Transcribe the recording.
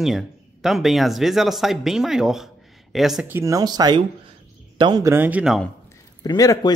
Também, às vezes ela sai bem maior. Essa aqui não saiu tão grande não. Primeira coisa.